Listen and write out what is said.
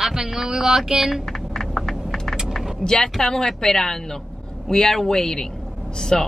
Laughing when we walk in. Ya estamos esperando. We are waiting. So.